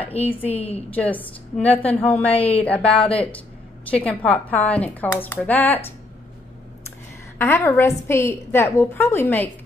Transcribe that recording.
Easy, just nothing homemade about it, chicken pot pie, and it calls for that. I have a recipe that will probably make